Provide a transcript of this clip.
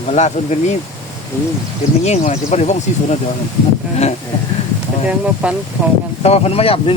เวลาเพิ่นเป็นมี เป็นมียิ่งว่าจะบ่ได้วง40นะเดี๋ยวนั้น แสดงว่าฝันเข้ากัน แต่ว่าเพิ่นมาย้ำ